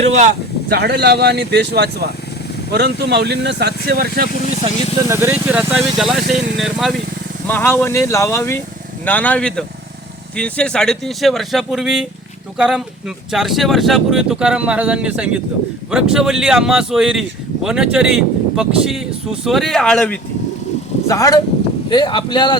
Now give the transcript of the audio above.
हिरवा, झाडं लावा आणि देश वाचवा. परंतु माऊलींना 700 वर्षापूर्वी सांगितलं, नगरेची रचावी, जलाशय निर्मावी, महावने लावावी नानाविध. 300-350 वर्षापूर्वी तुकाराम, 400 वर्षापूर्वी तुकाराम महाराजांनी सांगितलं, वृक्षवल्ली आम्हा सोयरी, वनचरी पक्षी सुस्वरी आळविती. झाड हे आपल्याला.